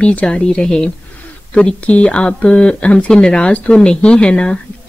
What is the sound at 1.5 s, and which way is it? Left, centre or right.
Speech, left.